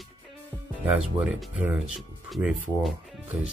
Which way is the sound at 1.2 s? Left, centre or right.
Centre.